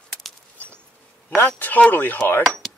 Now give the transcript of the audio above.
Not totally hard.